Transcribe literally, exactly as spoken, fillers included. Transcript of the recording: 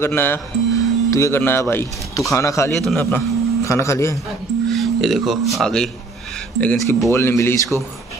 करना आया तू? क्या करना आया भाई तू? खाना खा लिया तूने अपना? खाना खा लिया? ये देखो आ गई, लेकिन इसकी बॉल नहीं मिली इसको।